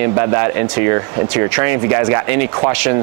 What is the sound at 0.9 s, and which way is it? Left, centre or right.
Speech, right.